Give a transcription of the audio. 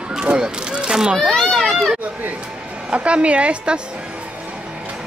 Hola. Qué amor. Acá mira estas.